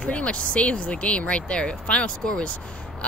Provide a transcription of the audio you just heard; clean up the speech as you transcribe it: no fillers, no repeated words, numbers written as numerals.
Pretty much saves the game right there. Final score was